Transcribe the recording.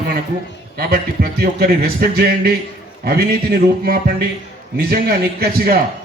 మనకు. కాబట్టి ప్రతి ఒక్కరిని రెస్పెక్ట్ చేయండి, అవినీతిని రూపుమాపండి. నిజంగా నిక్కచ్చిగా.